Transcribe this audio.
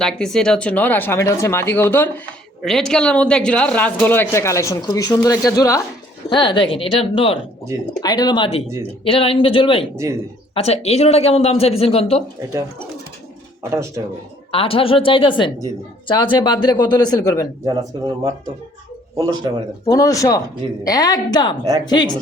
রাখতেছি, এটা হচ্ছে নর আর সামনেটা হচ্ছে মাদি কবুতর। রেড কালারের মধ্যে এক জোড়া রাজগোলার একটা কালেকশন, খুবই সুন্দর একটা জোড়া। হ্যাঁ দেখেন, এটা নর জি। আর এটা হলো মাদি। জি। এটা রানিং জোল ভাই? জি জি। আচ্ছা, এই জোড়াটা কেমন দাম চাইতেছেন কোন তো? এটা 1800 টাকা ভাই। 1800 চাইতেছেন? জি জি। চা আছে বাদ দিলে কত হলে সেল করবেন? জান আজকে মাত্র 1500 টাকা মারি দেন। 1500? জি। একদম। একদম। ফিক্স।